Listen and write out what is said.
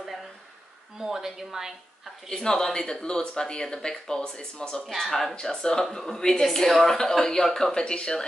Them more than you might have to. It's not only the glutes, but the back pose is most of the time just winning your competition.